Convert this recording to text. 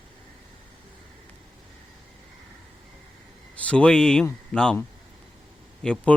சுவையையும் நாம் எப்பொழுதும்.